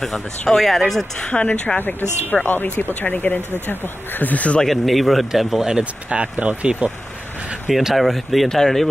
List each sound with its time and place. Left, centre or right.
0.0 s speech: centre
1.3 s a woman's voice: left
1.8 s speech: left
4.6 s speech: centre
6.4 s speech: right
7.7 s speech: centre